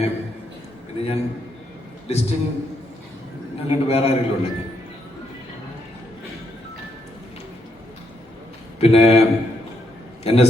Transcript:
പിന്നെ ഞാൻ ലിസ്റ്റിൻ അല്ലാണ്ട് വേറെ ആരെങ്കിലും ഉണ്ടെങ്കിൽ പിന്നെ എന്നെ.